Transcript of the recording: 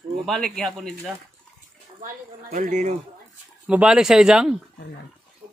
Mabalik gihapon nila. Mabalik sa ijang.